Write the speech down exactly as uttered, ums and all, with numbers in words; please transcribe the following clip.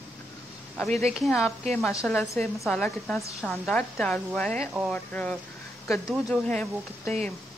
अब ये देखें आपके माशाल्लाह से मसाला कितना शानदार तैयार हुआ है और कद्दू जो है वो कितने।